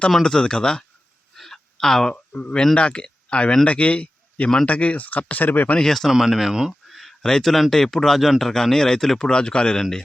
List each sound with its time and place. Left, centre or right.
0.2 s speech: centre
1.4 s a sound: centre
2.1 s speech: left
5.8 s speech: centre
6.1 s speech: centre
7.2 s speech: centre